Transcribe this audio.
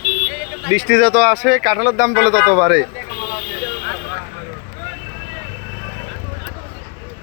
বৃষ্টি যত আসে কাঁঠালের দাম বলে তত বাড়ে।